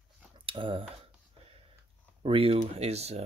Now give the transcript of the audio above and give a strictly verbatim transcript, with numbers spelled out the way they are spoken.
Uh, Ryu is uh,